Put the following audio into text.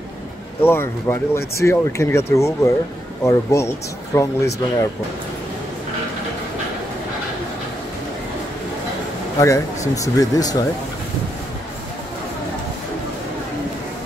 Hello everybody, let's see how we can get a Uber or a Bolt from Lisbon Airport. Okay, seems to be this way.